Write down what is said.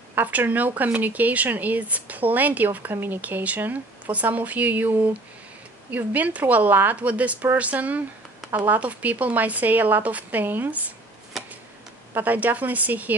After no communication, it's plenty of communication. For some of you, you've been through a lot with this person. A lot of people might say a lot of things. But I definitely see here.